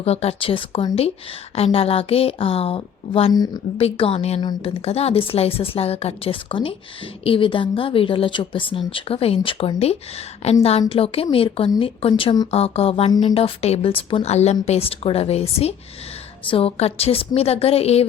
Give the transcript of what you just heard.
Cut చేసుకోండి. And అలాగే 1 big onion ఉంటుంది కదా, అది స్లైసెస్ లాగా కట్ చేసుకొని ఈ విధంగా వీడియోలో చూపిస్తున్నట్టుగా వేయించుకోండి. అండ్ దాంట్లోకి మీరు కొంచెం ఒక 1.5 టేబుల్ స్పూన్ అల్లం పేస్ట్ కూడా వేసి, సో కట్ చేసి మీ దగ్గర ఏ